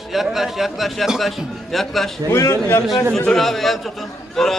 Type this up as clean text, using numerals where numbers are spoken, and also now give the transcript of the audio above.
Yaklaş, yaklaş, yaklaş, yaklaş. Buyurun, yaklaş. Tutun abi, el tutun. Beraber.